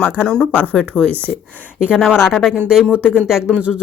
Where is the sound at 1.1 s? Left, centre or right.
Right.